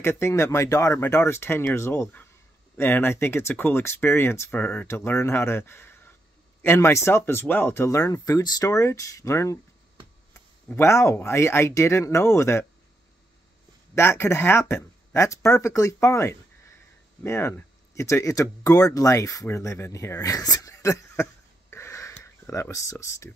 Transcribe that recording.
A thing that my daughter's 10 years old, and I think it's a cool experience for her to learn how to, and myself as well, to learn food storage, learn, wow, I didn't know that that could happen. That's perfectly fine. Man, it's a gourd life we're living here, isn't it? That was so stupid.